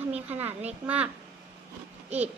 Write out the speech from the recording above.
มีขนาดเล็กมาก It.